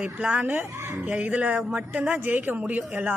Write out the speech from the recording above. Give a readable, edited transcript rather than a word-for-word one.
Plan. இதில் மட்டும்தான் ஜெயிக்க முடியும் எல்லா.